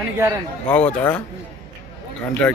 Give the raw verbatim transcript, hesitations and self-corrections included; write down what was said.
బాగోతా? Contact.